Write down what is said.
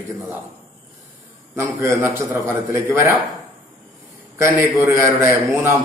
നമുക്ക് നക്ഷത്രഫലത്തിലേക്ക് വരാം. കന്നിക്കൂറുകാരുടെ മൂന്നാം